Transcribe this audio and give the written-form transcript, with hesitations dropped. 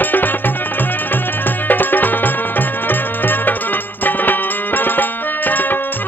(no speech)